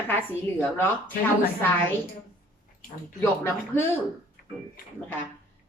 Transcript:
นะคะ สีเหลืองเนาะแคลไซต์ หยกน้ำผึ้ง นะคะ